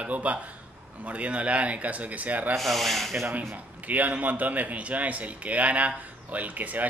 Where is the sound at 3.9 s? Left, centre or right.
Right.